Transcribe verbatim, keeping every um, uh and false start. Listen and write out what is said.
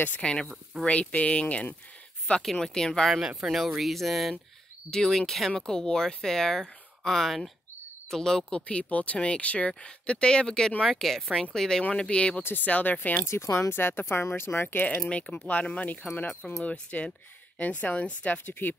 This kind of raping and fucking with the environment for no reason, doing chemical warfare on the local people to make sure that they have a good market. Frankly, they want to be able to sell their fancy plums at the farmer's market and make a lot of money coming up from Lewiston and selling stuff to people.